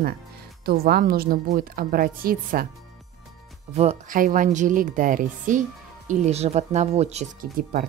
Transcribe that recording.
То вам нужно будет обратиться в Hayvancılık Dairesi или животноводческий департамент.